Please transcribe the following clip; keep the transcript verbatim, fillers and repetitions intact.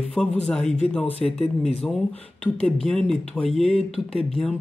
Des fois, vous arrivez dans certaines maisons, tout est bien nettoyé, tout est bien.